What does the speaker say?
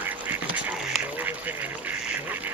There we go, look at that.